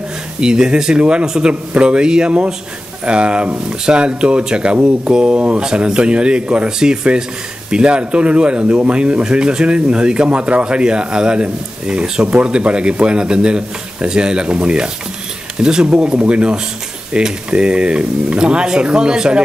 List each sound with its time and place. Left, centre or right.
0.4 s speech: centre